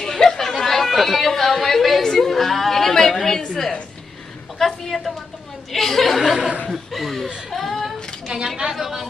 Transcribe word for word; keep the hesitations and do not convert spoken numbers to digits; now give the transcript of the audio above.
Sama my princess. Ini my princess. Makasih ya, teman-teman. Gak nyangka bakal.